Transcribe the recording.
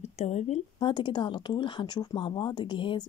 بالتوابل. بعد كده على طول هنشوف مع بعض جهاز.